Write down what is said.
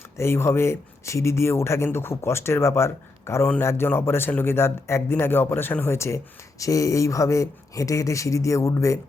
এইভাবে সিঁড়ি দিয়ে ওঠা কিন্তু খুব কষ্টের ব্যাপার, কারণ একজন অপারেশন রোগী, তার একদিন আগে অপারেশন হয়েছে, সে এইভাবে হেঁটে হেঁটে সিঁড়ি দিয়ে উঠবে।